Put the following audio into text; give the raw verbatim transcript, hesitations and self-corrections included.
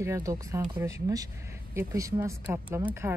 lira doksan kuruşmuş. Yapışmaz kaplama.